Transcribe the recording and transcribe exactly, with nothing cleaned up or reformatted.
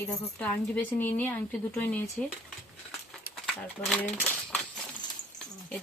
এই দেখো একটা আংটি বেছে নিয়ে নিয়ে আংটি দুটোই নিয়েছি। তারপরে।